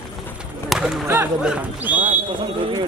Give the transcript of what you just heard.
Charger लिएर आउनु।